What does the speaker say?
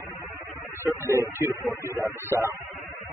Toutes les circoncis.